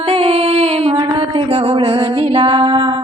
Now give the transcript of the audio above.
ते म्हणते गवळणीला.